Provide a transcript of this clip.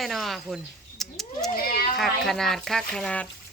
เนาะพุ่น คักขนาดคักขนาด